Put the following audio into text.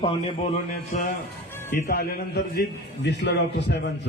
पाहुणे बोलवण्याचं इथं आल्यानंतर जे दिसलं डॉक्टर साहेबांचं.